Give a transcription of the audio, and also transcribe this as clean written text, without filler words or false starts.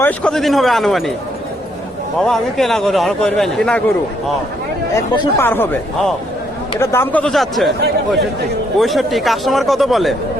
বয়স কতদিন হবে আনুমানিক? বাবা, আমি কেনা করো আর করবে না। কেনা গরু। হ্যাঁ। এক বছর পার হবে। হ্যাঁ। এটার দাম কত যাচ্ছে? 65। 65। কাস্টমার কত বলে?